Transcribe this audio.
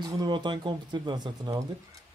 Biz bunu Vatan Computer'dan satın aldık.